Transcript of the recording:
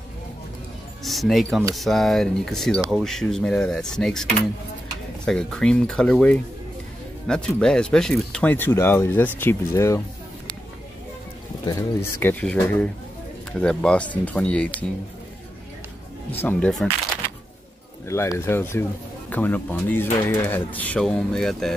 Snake on the side, and you can see the whole shoes made out of that snake skin. It's like a cream colorway. Not too bad, especially with $22. That's cheap as hell. What the hell? These Skechers right here. Is that Boston 2018? Something different. They're light as hell too. Coming up on these right here, I had to show them. They got that.